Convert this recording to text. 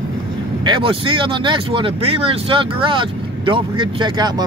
And we'll see you on the next one at Beamer and Son Garage. Don't forget to check out my